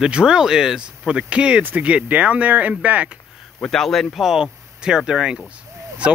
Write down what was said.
The drill is for the kids to get down there and back without letting Paul tear up their ankles. So